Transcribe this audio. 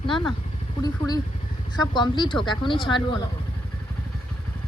না না, কুড়ি ফুড়ি সব কমপ্লিট হোক, এখনই ছাড়বো না।